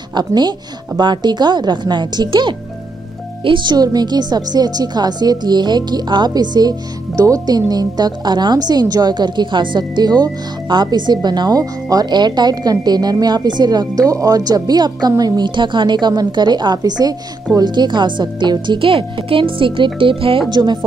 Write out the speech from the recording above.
अपने बाटी का रखना है, ठीक है। इस चूरमे की सबसे अच्छी खासियत ये है कि आप इसे 2-3 दिन तक आराम से एंजॉय करके खा सकते हो। आप इसे बनाओ और air tight container में आप इसे रख दो और जब भी आपका मीठा खाने का मन करे आप इसे खोल के खा सकते हो, ठीक है। Second secret tip है जो मैं